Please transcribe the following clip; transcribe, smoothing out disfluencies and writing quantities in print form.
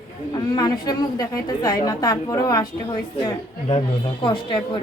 আমি মানুষের মুখ দেখাইতে চাই না, তারপরেও আসতে হয়েছে কষ্টে পড়ে।